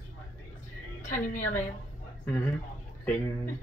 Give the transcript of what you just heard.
Tiny mailman. Mm-hmm. Ding.